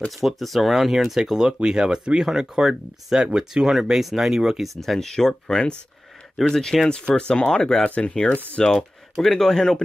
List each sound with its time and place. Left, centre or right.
0.2 s speech: centre
4.7 s speech: centre
7.8 s speech: left
9.1 s speech: centre